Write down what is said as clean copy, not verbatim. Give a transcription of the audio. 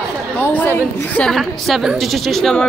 Go away. 7, 7, 7, just no more.